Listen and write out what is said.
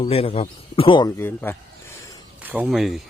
เละแล้วครับ ร้อนเกินไป เขาไม่